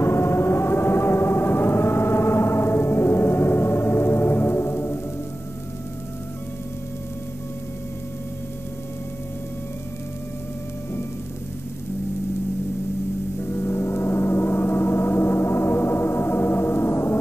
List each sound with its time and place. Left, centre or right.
0.0 s music: left
13.4 s gong: left